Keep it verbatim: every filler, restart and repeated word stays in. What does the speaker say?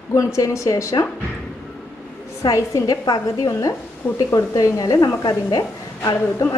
ഗുണിച്ചതിന് ശേഷം സൈസിന്റെ പകുതി ഒന്ന് കൂട്ടി കൊടുത്തു കഴിഞ്ഞാൽ നമുക്കതിന്റെ അളവ് കിട്ടും.